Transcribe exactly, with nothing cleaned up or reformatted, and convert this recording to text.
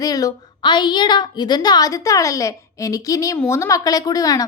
ഉള്ളൂ. അയ്യടാ, ഇതെന്റെ ആദ്യത്തെ ആളല്ലേ, എനിക്കിനി മൂന്ന് മക്കളെ കൂടി വേണം.